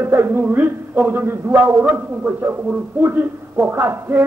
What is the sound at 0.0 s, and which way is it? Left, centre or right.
A man's voice, right.